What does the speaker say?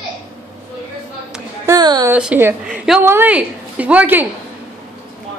Let's see here. Yo, Wally, it's working.